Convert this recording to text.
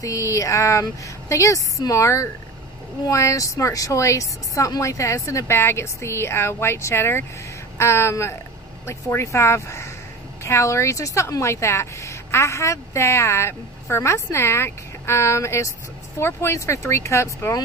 The I think it's Smart One, Smart Choice, something like that. It's in a bag. It's the white cheddar, like 45 calories or something like that. I had that for my snack. It's 4 points for 3 cups, but